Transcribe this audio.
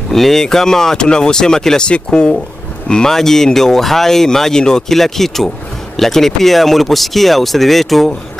Ni kama tunavyosema kila siku, maji ndio uhai, maji ndio kila kitu. Lakini pia muliposikia ustadhi wetu.